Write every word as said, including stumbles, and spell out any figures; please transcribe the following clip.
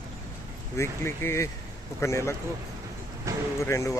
వీక్లీకి ఒక నెలకు రెండు.